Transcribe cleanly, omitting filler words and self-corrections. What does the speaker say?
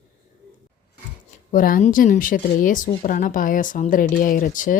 ஒரு 5 நிமிஷத்துலேயே சூப்பரான பாயாசம் வந்து ரெடி ஆயிருச்சு.